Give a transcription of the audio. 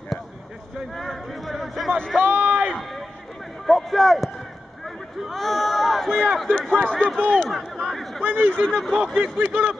Too much time! Foxy! We have to press the ball. When he's in the pockets, we've got to